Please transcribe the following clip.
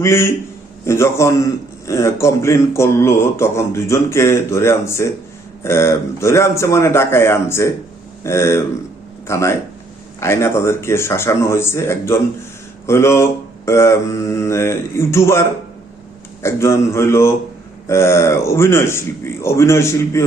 বুবলি যখন কমপ্লেন করলো তখন দুজনকে ধরে আনছে, ধরে আনছে মানে ডাকায় আনছে থানায়, আয়না তাদেরকে শাসানো হয়েছে। একজন হইল ইউটিউবার, একজন হইল অভিনয় শিল্পী। অভিনয় শিল্পী।